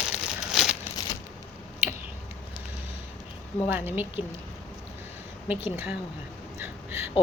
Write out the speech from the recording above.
เมื่อวานนี้ไม่กินข้าวค่ะ